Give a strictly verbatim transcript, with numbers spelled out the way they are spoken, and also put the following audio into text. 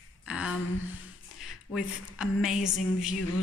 Um, with amazing views.